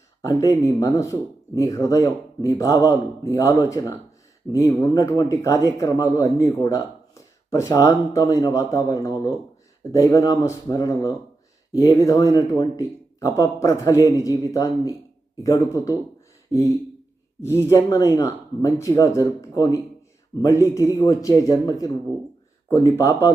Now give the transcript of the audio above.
అంటే నీ మనసు, నీ హృదయం, నీ భావాలు, నీ ఆలోచన, నీ ఉన్నటువంటి కార్యక్రమాలు అన్నీ కూడా ప్రశాంతమైన వాతావరణంలో, దైవనామ స్మరణలో, ఏ విధమైనటువంటి అపప్రథ లేని జీవితాన్ని గడుపుతూ ఈ జన్మనైనా మంచిగా జరుపుకొని మళ్ళీ తిరిగి వచ్చే జన్మకి నువ్వు కొన్ని పాపాలు.